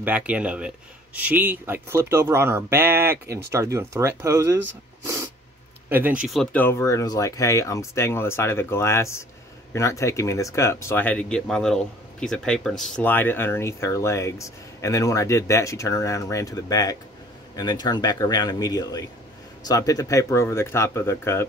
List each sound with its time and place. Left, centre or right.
0.0 s speech: centre
5.0 s cat: centre
5.9 s speech: centre